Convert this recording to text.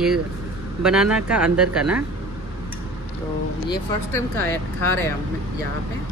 ये बनाना का अंदर का ना, तो ये फर्स्ट टाइम खा रहे हैं हम यहाँ पे।